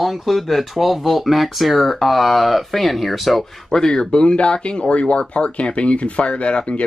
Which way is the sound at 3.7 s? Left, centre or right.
Left.